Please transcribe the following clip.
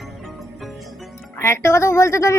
আর একটা কথা বলতে তো আমি।